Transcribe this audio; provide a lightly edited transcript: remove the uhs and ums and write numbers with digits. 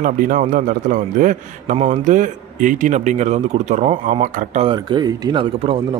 அப்படின்னா வந்து அந்த இடத்துல வந்து நம்ம வந்து 18 அப்படிங்கிறத வந்து கொடுத்துட்றோம். ஆமாம், கரெக்டாக தான் இருக்குது 18. அதுக்கப்புறம் வந்து.